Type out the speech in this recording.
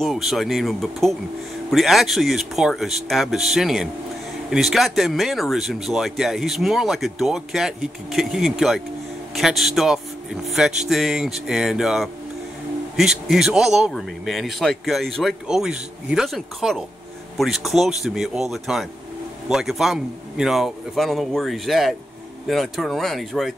Blue, so I named him Putin. But he actually is part Abyssinian. And he's got them mannerisms like that. He's more like a dog cat. He can like catch stuff and fetch things, and he's all over me, man. He's like always. He doesn't cuddle, but he's close to me all the time. Like if I'm, you know, if I don't know where he's at, then I turn around, he's right